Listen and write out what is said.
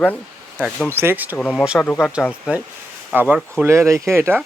একদম ফিক্সড, কোনো মশা ঢোকার চান্স নেই। আবার খুলে রেখে এটা।